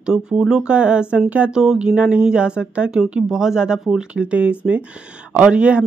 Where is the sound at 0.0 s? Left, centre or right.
Centre.